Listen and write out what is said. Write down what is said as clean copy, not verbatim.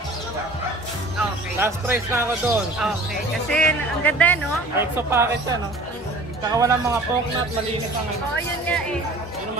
Okay. Last price na ako doon. Okay. Kasi ang ganda, no? Exo packet yan, no? Saka walang mga poknat, malinis ang ano. Oo, yun nga eh. Yun.